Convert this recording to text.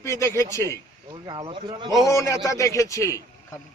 দেখেছি, বহু নেতা দেখেছি।